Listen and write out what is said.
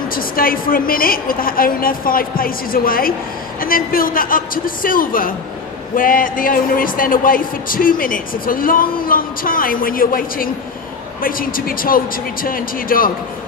To stay for a minute with the owner 5 paces away, and then build that up to the silver, where the owner is then away for 2 minutes. It's a long, long time when you're waiting to be told to return to your dog.